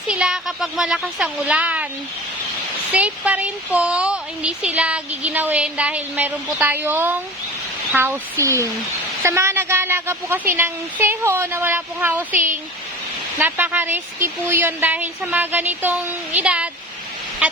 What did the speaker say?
Sila kapag malakas ang ulan. Safe pa rin po, hindi sila giginawin dahil mayroon po tayong housing. Sa mga nag-aalaga po kasi ng seho na wala pong housing, napaka-risky po yun dahil sa mga ganitong edad.